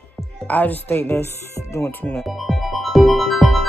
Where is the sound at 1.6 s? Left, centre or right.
Left.